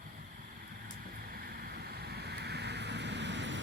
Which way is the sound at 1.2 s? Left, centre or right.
Right.